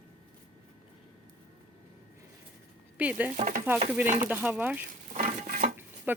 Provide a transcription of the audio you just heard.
Bir de farklı bir rengi daha var.